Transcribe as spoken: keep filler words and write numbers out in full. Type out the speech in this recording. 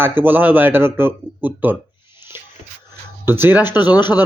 কাকে বলা হয় বা এটার একটা উত্তর। তো যে রাষ্ট্র জনসাধারণ।